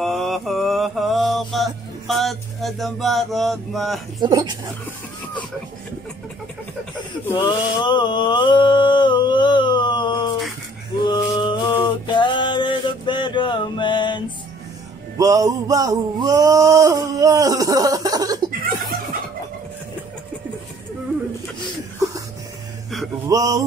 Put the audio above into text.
Oh, cut the bad romance. Whoa, whoa, cut the bad romance. Whoa, whoa, whoa, whoa. Whoa.